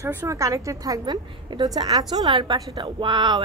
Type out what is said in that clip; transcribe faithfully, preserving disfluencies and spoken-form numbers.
সবসময় কানেক্টেড থাকবেন। এটা হচ্ছে আঁচল আর পাশেটা ওয়াও।